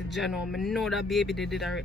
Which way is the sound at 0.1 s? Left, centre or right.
Centre.